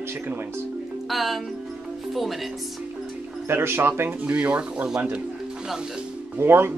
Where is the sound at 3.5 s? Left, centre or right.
Right.